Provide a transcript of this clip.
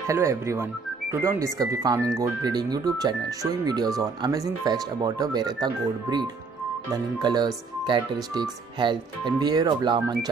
Hello everyone, today on Discovery Farming Goat Breeding YouTube channel showing videos on amazing facts about a Varetha goat breed, learning colors, characteristics, health and behavior of La Mancha